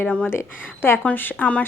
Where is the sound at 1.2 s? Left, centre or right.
Left.